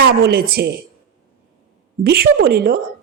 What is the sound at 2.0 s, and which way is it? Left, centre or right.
Speech, right.